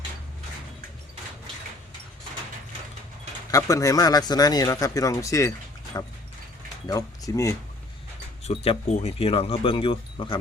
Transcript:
ครับเพิ่นให้มาลักษณะนี้เนาะครับพี่น้อง FC ครับ เดี๋ยวสิมี สุดจับกูให้พี่น้องเขาเบิ่งอยู่เนาะครับ